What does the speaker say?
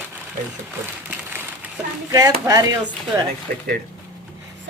आई शपथ. सगळ्यात भारी वस्तू आहे. अनएक्सपेक्टेड.